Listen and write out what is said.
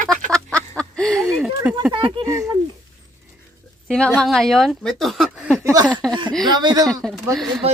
Nagturo mo sa akin ang mag... Si Mama ngayon. May to. Iba. Grabe na. Iba.